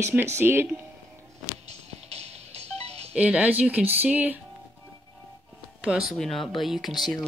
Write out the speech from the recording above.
Seed. And as you can see, possibly not, but you can see the